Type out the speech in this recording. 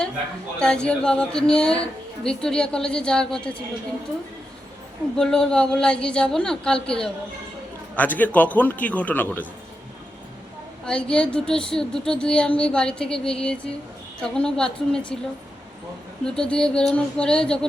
তা আজকে ওর বাবাকে নিয়ে ভিক্টোরিয়া কলেজে যাওয়ার কথা ছিল, কিন্তু বললো, ওর বাবা বললো আজকে যাবো না, কালকে যাবো। আজকে কখন কি ঘটনা ঘটেছে? আজকে 2:02 আমি বাড়ি থেকে বেরিয়েছি, তখনও বাথরুমে ছিল। 2:02 বেরোনোর পরে যখন